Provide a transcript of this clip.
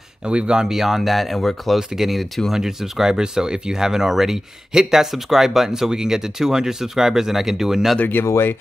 And we've gone beyond that, and we're close to getting to 200 subscribers. So if you haven't already, hit that subscribe button so we can get to 200 subscribers and I can do another giveaway.